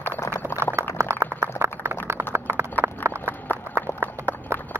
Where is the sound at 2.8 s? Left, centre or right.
Right.